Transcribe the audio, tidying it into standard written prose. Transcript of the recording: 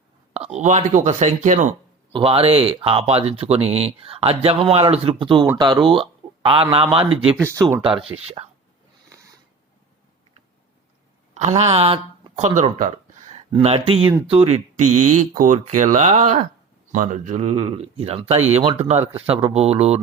వాటికి ఒక సంఖ్యను వారే ఆపాదించుకొని ఆ జపమాలలు త్రిప్పుతూ ఉంటారు, ఆ నామాన్ని జపిస్తూ ఉంటారు శిష్య. అలా కొందరు ఉంటారు. నటియింతురిట్టి కోర్కెల మనుజుల్. ఇదంతా ఏమంటున్నారు కృష్ణ ప్రభువులు?